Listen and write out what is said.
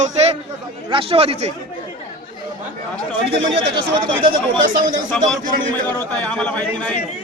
होते राष्ट्रवादीचे. म्हणजे त्याच्यासोबत बघितलं तर गोट्या सावंत यांनी सुद्धा समोर कोण उमेदवार होत आहे आम्हाला माहिती नाही.